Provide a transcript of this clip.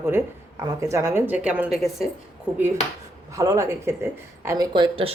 করে আমাকে জানাবেন যে কেমন লেগেছে। খুবই ভালো লাগে খেতে। আমি কয়েকটা।